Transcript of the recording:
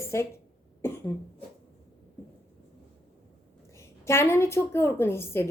Kendini çok yorgun hissediyor.